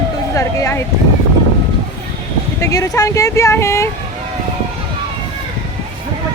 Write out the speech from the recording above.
तुझ्यासारखे आहेत. इथे गिरू छान खेळती आहे.